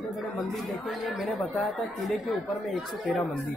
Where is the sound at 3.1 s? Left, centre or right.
Centre.